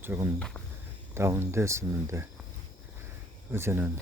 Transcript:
조금 다운됐었는데 어제는.